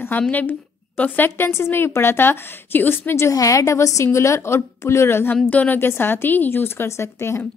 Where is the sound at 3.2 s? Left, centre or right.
Left.